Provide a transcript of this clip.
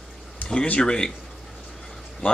Here's your rig.